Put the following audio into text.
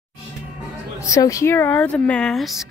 So here are the masks.